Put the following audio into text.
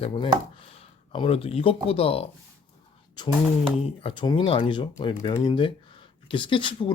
때문에 아무래도 이것보다 종이는 아니죠. 면인데 이렇게 스케치북으로.